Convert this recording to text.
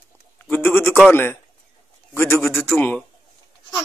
गुड्डू गुड्डू कौन है? गुड्डू गुड्डू तुम हो।